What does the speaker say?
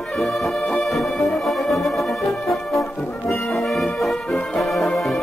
(no speech)